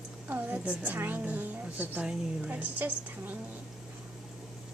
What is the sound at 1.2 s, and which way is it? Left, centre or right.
A woman's voice, right.